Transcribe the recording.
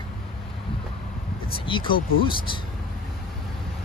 It's EcoBoost.